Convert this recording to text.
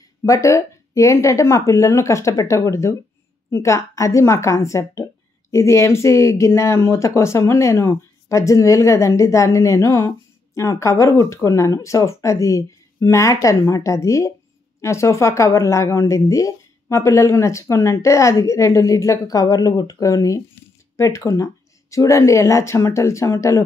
But ఏంటంటే మా పిల్లలను కష్టపెట్టకూడదు, ఇంకా అది మా కాన్సెప్ట్. ఇది ఎంసీ గిన్నె మూత కోసము నేను 18,000 కదండి, దాన్ని నేను కవర్ కుట్టుకున్నాను. సో అది మ్యాట్ అనమాట, అది సోఫా కవర్ లాగా ఉండింది. మా పిల్లలకు నచ్చుకున్నంటే అది 2 లీటర్లకు కవర్లు కుట్టుకొని పెట్టుకున్నా. చూడండి ఎలా చెమటలు చెమటలు.